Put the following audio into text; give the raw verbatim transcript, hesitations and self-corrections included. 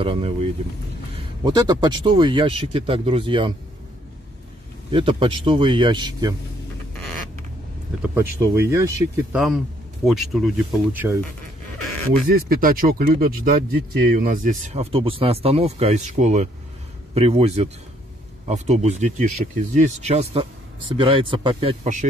Стороны выйдем. Вот это почтовые ящики, так, друзья. Это почтовые ящики. Это почтовые ящики, там почту люди получают. Вот здесь пятачок любят ждать детей. У нас здесь автобусная остановка, из школы привозят автобус детишек. И здесь часто собирается по пять, по шесть.